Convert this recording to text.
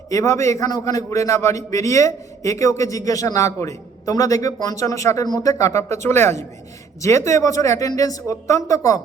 এভাবে এখানে ওখানে ঘুরে না বেরিয়ে একে ওকে জিজ্ঞাসা না করে তোমরা দেখবে 55-60-এর মধ্যে কাট আপটা চলে আসবে। যেহেতু এবছর অ্যাটেন্ডেন্স অত্যন্ত কম।